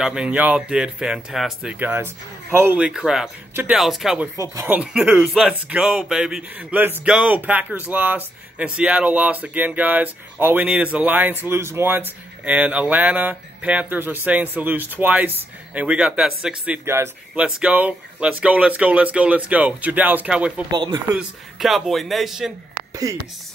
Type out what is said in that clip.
I mean, y'all did fantastic, guys. Holy crap. It's your Dallas Cowboy football news. Let's go, baby. Let's go. Packers lost and Seattle lost again, guys. All we need is the Lions to lose once and Atlanta, Panthers or Saints to lose twice. And we got that 6th seed, guys. Let's go. Let's go. Let's go. Let's go. Let's go. It's your Dallas Cowboy football news. Cowboy Nation. Peace.